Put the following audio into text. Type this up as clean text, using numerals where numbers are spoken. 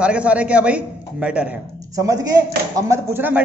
सारे के सारे क्या भाई, मैटर है। समझ गए? अब मत पूछना।